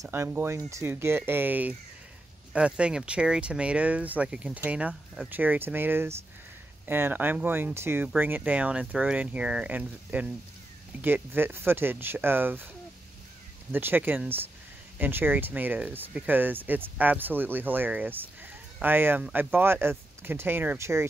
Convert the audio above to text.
I'm going to get a thing of cherry tomatoes, like a container of cherry tomatoes, and I'm going to bring it down and throw it in here and get footage of the chickens and cherry tomatoes, because it's absolutely hilarious. I bought a container of cherry